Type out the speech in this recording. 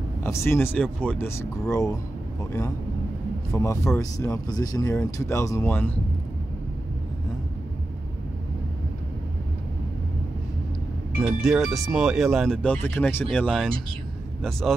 I've seen this airport just grow, you know, from my first, you know, position here in 2001. Yeah. Now, there at the small airline, the Delta Connection Airline, that's us.